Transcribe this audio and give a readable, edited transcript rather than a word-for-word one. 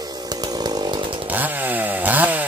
(no speech)